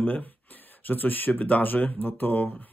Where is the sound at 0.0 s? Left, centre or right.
Left.